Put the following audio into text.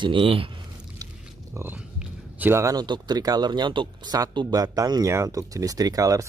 Sini. Tuh. Silakan untuk tricolornya, untuk satu batangnya, untuk jenis tricolor.